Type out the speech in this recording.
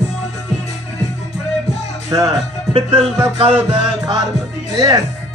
ہاں، پتل دا کر۔ یس۔